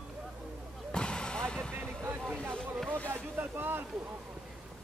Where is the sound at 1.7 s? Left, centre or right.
Right.